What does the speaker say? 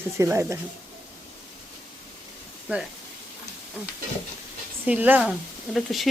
সেলাই দেখেন। সিল্লা এটা একটু।